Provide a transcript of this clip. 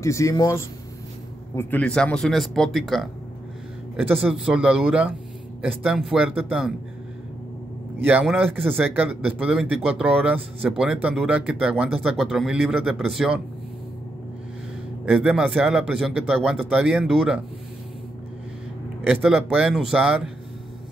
Que hicimos, utilizamos una espótica. Esta soldadura es tan fuerte, ya una vez que se seca, después de 24 horas, se pone tan dura que te aguanta hasta 4000 libras de presión. Es demasiada la presión que te aguanta, está bien dura. Esta la pueden usar.